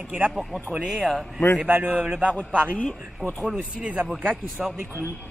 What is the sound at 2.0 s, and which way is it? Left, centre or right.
Speech, right.